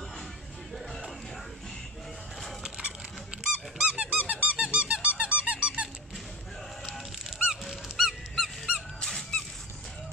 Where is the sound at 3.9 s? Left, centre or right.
Right.